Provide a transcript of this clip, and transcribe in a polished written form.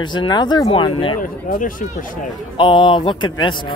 There's another one there. The other super snake. Oh, look at this.